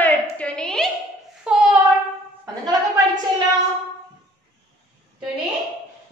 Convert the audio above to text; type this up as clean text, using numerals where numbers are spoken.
24. അപ്പൊ നിങ്ങളൊക്കെ പഠിച്ചല്ലോ. 20.